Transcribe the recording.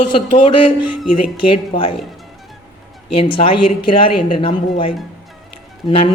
சந்தோஷத்தோடு இதை கேட்பாய். என் சாய் இருக்கிறார் என்று நம்புவாய்.